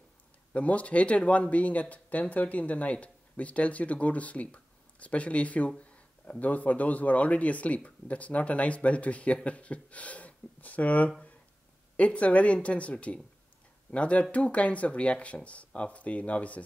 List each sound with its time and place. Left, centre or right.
0.5 s speech: centre
5.8 s a sound: centre
6.4 s speech: left